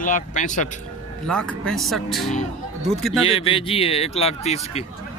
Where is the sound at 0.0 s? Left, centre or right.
Left.